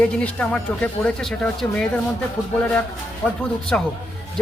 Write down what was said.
যে জিনিসটা আমার চোখে পড়েছে সেটা হচ্ছে মেয়েদের মধ্যে ফুটবলের এক অদ্ভুত উৎসাহ।